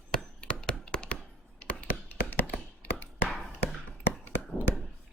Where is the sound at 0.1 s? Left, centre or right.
Centre; by 2.4 s left.